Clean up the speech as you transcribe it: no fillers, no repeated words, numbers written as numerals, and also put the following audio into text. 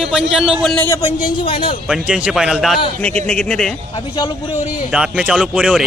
95 बोलने के, 85 final. 85 final. दांत में कितने कितने थे? अभी चालू पूरे हो रही है. दांत में चालू पूरे हो रहे.